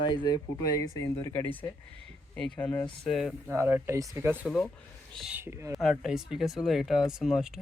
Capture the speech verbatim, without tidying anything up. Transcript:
এই যে ফুটো হয়ে গেছে, ইন্দুর কাটিছে। এইখানে হচ্ছে আর একটা স্পিকার ছিল, আর একটা স্পিকার ছিল, এটা হচ্ছে নষ্ট।